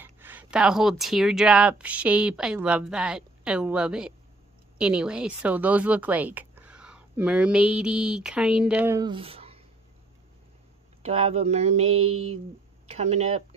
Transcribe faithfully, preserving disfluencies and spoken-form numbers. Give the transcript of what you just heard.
That whole teardrop shape, I love that. I love it. Anyway, so those look like mermaidy kind of. Do I have a mermaid coming up?